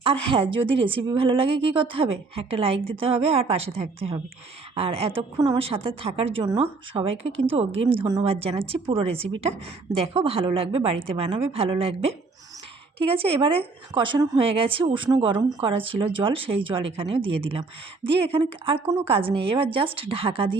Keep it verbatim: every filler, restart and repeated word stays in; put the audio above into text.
আর হ্যাঁ, যদি রেসিপি ভালো লাগে কী করতে হবে, একটা লাইক দিতে হবে আর পাশে থাকতে হবে। আর এতক্ষণ আমার সাথে থাকার জন্য সবাইকে কিন্তু অগ্রিম ধন্যবাদ জানাচ্ছি। পুরো রেসিপিটা দেখো, ভালো লাগবে, বাড়িতে বানাবে, ভালো লাগবে। ঠিক আছে, এবারে কষানো হয়ে গেছে, উষ্ণ গরম করা ছিল জল, সেই জল এখানেও দিয়ে দিলাম। দিয়ে এখানে আর কোনো কাজ নেই, এবার জাস্ট ঢাকা দিয়ে।